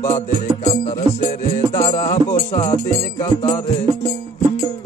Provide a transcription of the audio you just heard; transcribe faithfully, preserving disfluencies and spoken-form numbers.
বাদের কাতার সেরে দাঁড়াবো স্বাধীন কাতারে।